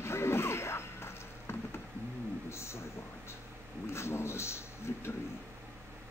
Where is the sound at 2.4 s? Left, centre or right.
Left.